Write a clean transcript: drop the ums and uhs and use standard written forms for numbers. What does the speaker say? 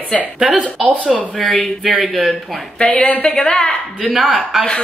Sick. That is also a very, very good point. Bet you didn't think of that. Did not. I